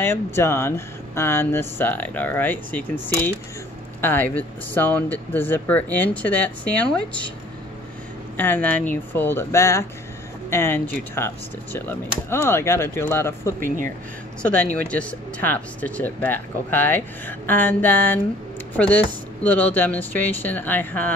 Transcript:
I am done on this side, all right? So you can see I've sewn the zipper into that sandwich, and then you fold it back and you topstitch it. Let me, oh, I gotta do a lot of flipping here. So then you would just top stitch it back, okay? And then for this little demonstration, I